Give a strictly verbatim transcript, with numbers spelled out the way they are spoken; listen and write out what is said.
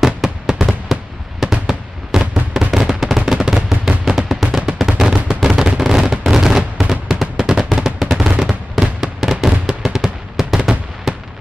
(no speech)